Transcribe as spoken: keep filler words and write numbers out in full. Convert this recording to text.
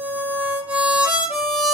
(no speech)